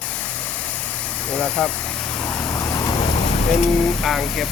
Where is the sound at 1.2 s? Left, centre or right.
Centre.